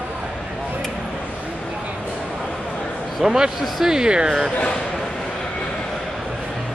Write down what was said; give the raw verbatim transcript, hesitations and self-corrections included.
So much to see here.